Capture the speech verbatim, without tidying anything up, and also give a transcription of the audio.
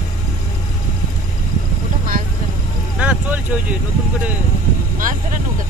ওটা মাছ ধরা নৌকা। না না চলছে, ওই যে নতুন করে মাছ ধরা নৌকা।